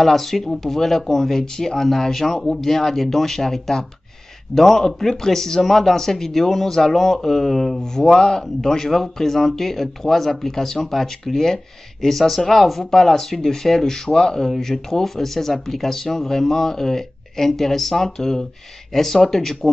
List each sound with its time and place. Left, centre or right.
0.0 s speech: centre